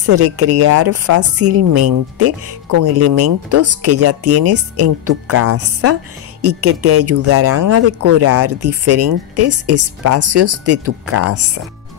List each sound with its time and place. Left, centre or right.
0.0 s speech: right
1.7 s speech: right
2.1 s speech: right